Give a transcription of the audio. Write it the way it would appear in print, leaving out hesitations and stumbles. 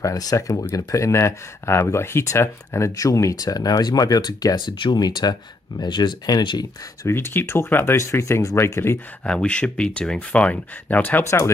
About in a second what we're going to put in there. We've got a heater and a joulemeter. Now, as you might be able to guess, a joulemeter measures energy. So we need to keep talking about those three things regularly, and we should be doing fine. Now, to help us out with